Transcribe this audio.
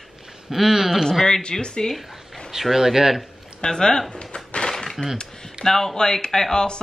It looks very juicy. It's really good. Is it? Now, like, I also